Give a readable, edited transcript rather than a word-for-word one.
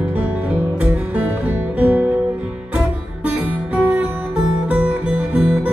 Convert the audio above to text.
(no speech)